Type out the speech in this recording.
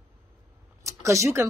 Because you can